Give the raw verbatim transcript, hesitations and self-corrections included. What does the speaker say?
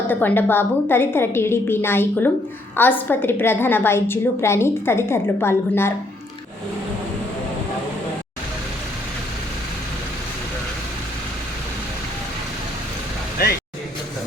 కొండబాబు తదితర టీడీపీ నాయకులు, ఆసుపత్రి ప్రధాన వైద్యులు ప్రణీత్ తదితరులు పాల్గొన్నారు.